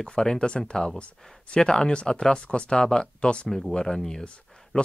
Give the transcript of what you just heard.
40 centavos. 7 años atrás costaba 2000 guaraníes. Los